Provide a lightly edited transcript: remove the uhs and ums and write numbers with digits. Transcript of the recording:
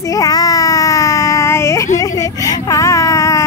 Say hi! Hi!